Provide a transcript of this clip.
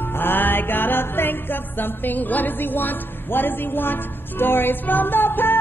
I gotta think of something. What does he want? What does he want? Stories from the past.